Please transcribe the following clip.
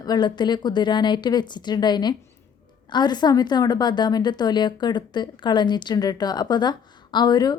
വെള്ളത്തിൽ കുതിരാനായിട്ട് വെച്ചിട്ടുണ്ടായിന്. ആ ഒരു സമയത്ത് നമ്മുടെ ബദാമിന്റെ തൊലിയൊക്കെ എടുത്ത് കളഞ്ഞിട്ടുണ്ട് കേട്ടോ. അപ്പോൾ അതാ ആ ഒരു